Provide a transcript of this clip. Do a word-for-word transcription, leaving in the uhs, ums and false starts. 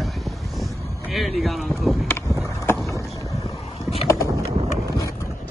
Barely got on Kobe.